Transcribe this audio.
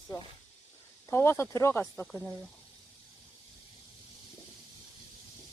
더워서 들어갔어, 그늘로.